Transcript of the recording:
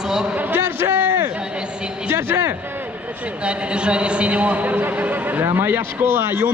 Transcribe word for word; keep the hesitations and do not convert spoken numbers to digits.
Держи! Держи! Считать удержание синему. Бля, моя школа, ё.